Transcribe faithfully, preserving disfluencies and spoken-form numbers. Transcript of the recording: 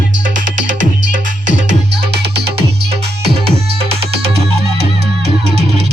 (no speech)